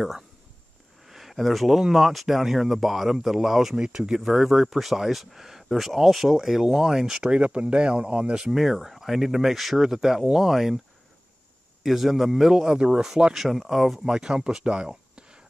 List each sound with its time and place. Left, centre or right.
1.0 s speech: centre
3.7 s speech: centre
8.5 s speech: centre
11.8 s speech: centre
14.0 s speech: centre